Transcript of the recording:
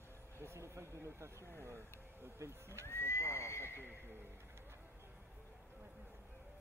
Mais c'est les feuilles de notation Pelsy qui sont pas. Enfin, que. Ouais, merci.